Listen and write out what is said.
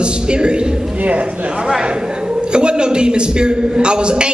Spirit. Yes. All right. It wasn't no demon spirit. I was angry.